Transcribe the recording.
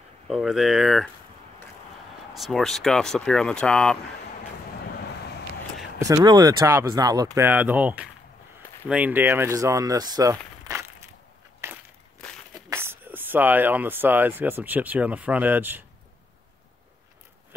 Over there. Some more scuffs up here on the top. I said really the top does not look bad. The whole main damage is on this side, on the sides. Got some chips here on the front edge.